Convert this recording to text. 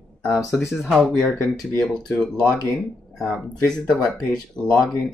So this is how we are going to be able to log in, visit the web page, log in,